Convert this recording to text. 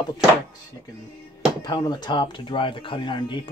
Couple tricks. You can pound on the top to drive the cutting iron deeper.